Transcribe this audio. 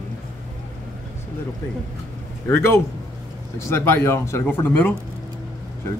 It's a little bit. Here we go. Exercise bite, y'all. Should I go from the middle? Should I